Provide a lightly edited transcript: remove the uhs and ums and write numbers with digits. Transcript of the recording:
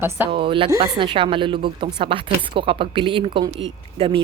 So, lagpas na siya, malulubog tong sapatos ko kapag piliin kong gamitin.